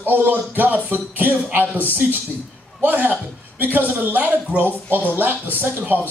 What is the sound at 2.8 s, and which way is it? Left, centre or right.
A man's voice, right.